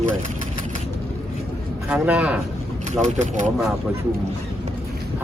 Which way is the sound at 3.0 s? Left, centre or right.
Right.